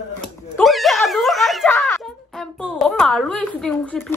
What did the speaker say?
동생아 누굴 가르쳐! 앰플. 엄마 알로에 soothing 혹시 필요?